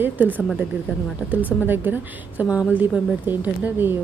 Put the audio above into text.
తులసమ్మ దగ్గరికి అనమాట. తులసమ్మ దగ్గర సో మామూలు దీపం పెడితే ఏంటంటే అది.